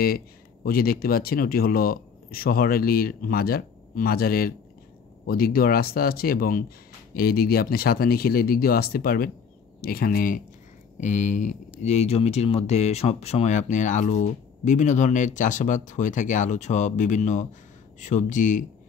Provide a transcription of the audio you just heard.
ওই যে দেখতে পাচ্ছেন ওটি হলো শহর আলীর মাজার। মাজারের ওদিক দিয়েও রাস্তা আছে এবং এই দিক দিয়ে আপনি সাতানি খেলে এদিক দিয়েও আসতে পারবেন। এখানে এই জমিটির মধ্যে সব সময় আপনার আলু, বিভিন্ন ধরনের চাষাবাদ হয়ে থাকে, আলু, ছপ, বিভিন্ন সবজি।